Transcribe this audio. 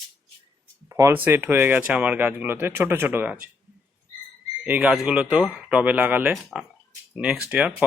ফল set হয়ে গেছে আমার গাছগুলোতে, ছোট ছোট গাছ। এই গাছগুলোতেও টবে লাগালে নেক্সট ইয়ার।